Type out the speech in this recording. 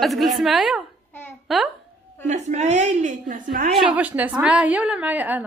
غتجلس معايا؟ ها؟ تنعس معايا اللي تنعس معايا. شوف واش تنعس معايا هي ولا معايا أنا.